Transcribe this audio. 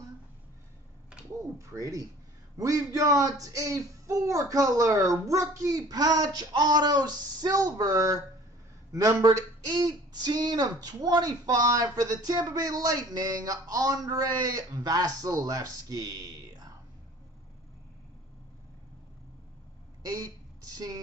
Ooh, pretty. We've got a 4-color rookie patch auto silver, numbered 18 of 25 for the Tampa Bay Lightning, Andrei Vasilevskiy. 18